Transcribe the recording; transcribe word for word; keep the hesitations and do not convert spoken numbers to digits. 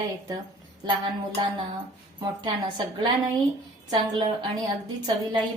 येतं. लहान मुलांना, मोठ्यांना, सगळ्यांनाही चांगलं आणि अगदी चवीलाही.